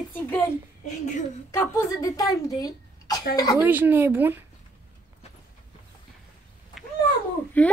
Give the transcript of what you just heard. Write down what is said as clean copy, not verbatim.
Țigări. Ca poză de time day. Bă, ești nebun? Mamă!